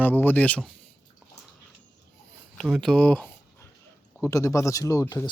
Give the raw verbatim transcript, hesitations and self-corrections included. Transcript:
বাবা দিয়েছো তুমি তো কুটা দিয়ে পাতা ছিল, উঠে গেছে।